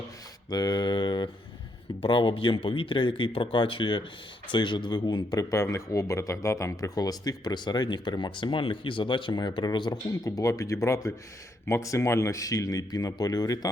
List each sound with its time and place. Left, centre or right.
0.5 s a man's voice: left
4.5 s speech: left
5.4 s speech: left
10.2 s speech: left